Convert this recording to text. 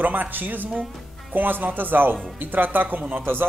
Cromatismo com as notas-alvo e tratar como notas